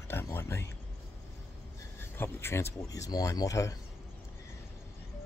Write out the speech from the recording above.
Don't mind me. Public transport is my motto.